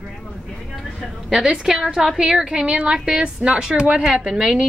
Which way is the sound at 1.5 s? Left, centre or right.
Centre.